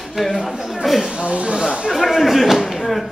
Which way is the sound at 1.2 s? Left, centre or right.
Right.